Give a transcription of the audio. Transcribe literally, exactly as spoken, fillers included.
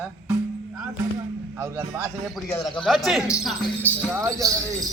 அவருக்கு அந்த வாசனையே பிடிக்காது. ராஜா.